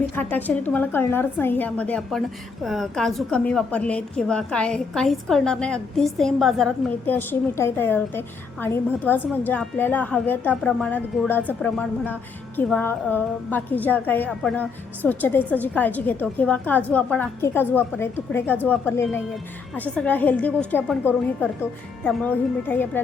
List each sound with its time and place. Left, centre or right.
0.2 s a woman's voice: centre